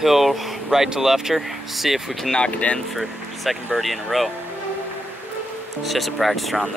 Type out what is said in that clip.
Hill right to lefter. See if we can knock it in for second birdie in a row. It's just a practice round.